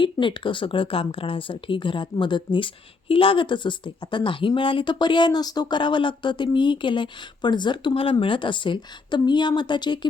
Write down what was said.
नीटनेटकं सगळं काम करण्यासाठी घरात मदतनीस ही लागतच असते. आता नाही मिळाली तर पर्याय नसतो, करावं लागतं, ते मीही केलं आहे. पण जर तुम्हाला मिळत असेल तर मी या मताची आहे की.